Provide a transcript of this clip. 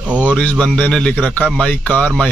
और इस बंदे ने लिख रखा है my car my.